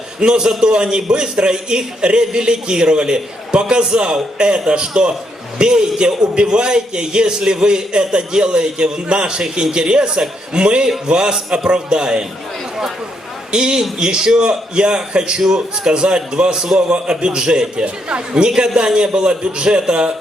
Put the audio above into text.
Но зато они быстро их реабилитировали, показав это, что бейте, убивайте, если вы это делаете в наших интересах, мы вас оправдаем. И еще я хочу сказать два слова о бюджете. Никогда не было бюджета.